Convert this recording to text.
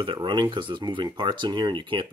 With it running, because there's moving parts in here and you can't